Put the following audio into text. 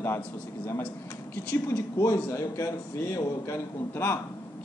Se você quiser, mas que tipo de coisa eu quero ver ou eu quero encontrar.